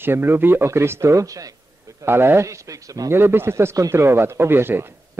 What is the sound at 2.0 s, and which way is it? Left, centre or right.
Speech, right.